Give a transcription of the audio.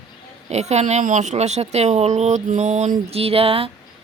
এখানে মশলার সাথে হলুদ, নুন, জিরা।